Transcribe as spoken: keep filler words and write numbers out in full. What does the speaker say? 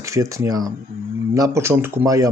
Kwietnia, na początku maja.